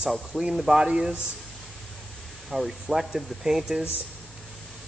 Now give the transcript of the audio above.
How clean the body is, how reflective the paint is.